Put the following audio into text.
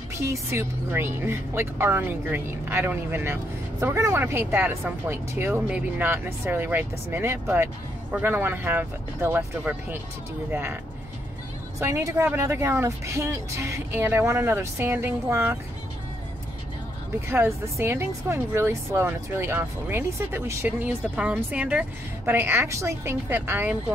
Pea soup green, like army green. I don't even know. So we're gonna wanna paint that at some point too. Maybe not necessarily right this minute, but we're gonna wanna have the leftover paint to do that. So I need to grab another gallon of paint, and I want another sanding block because the sanding's going really slow and it's really awful. Randy said that we shouldn't use the palm sander, but I actually think that I am going